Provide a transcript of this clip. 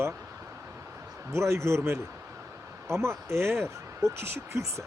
Burayı görmeli. Ama eğer o kişi Türkse.